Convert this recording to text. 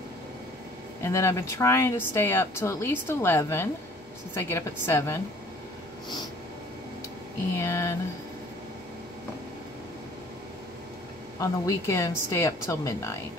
And then I've been trying to stay up till at least 11, since I get up at 7. And on the weekend, stay up till midnight.